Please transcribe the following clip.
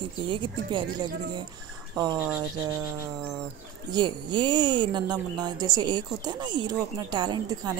कि ये कितनी प्यारी लग रही है। और ये नन्ना मुन्ना, जैसे एक होता है ना हीरो अपना टैलेंट दिखाने।